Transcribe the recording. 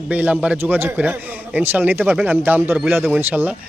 এই নাম্বারে যোগাযোগ করে ইনশাল্লাহ নিতে পারবেন। আমি দাম দর বলে দেবো ইনশাল্লাহ।